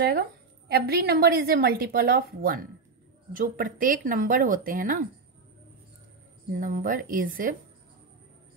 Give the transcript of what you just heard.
जाएगा। Every number is a multiple of 1। जो प्रत्येक नंबर होते हैं ना, number is a